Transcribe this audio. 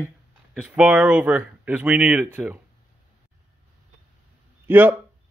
As far over as we need it to. Yep.